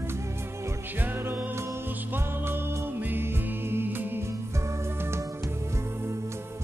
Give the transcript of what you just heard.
Dark shadows follow me.